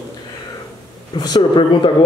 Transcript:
Professor, eu pergunto agora.